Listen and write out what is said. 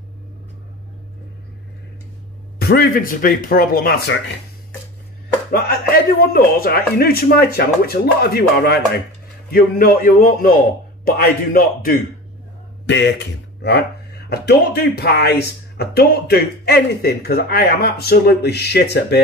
Proving to be problematic. Right, everyone knows, right, you're new to my channel, which a lot of you are right now. You know, you won't know, but I do not do baking, right? I don't do pies, I don't do anything because I am absolutely shit at baking.